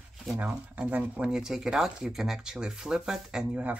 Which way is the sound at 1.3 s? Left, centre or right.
Centre.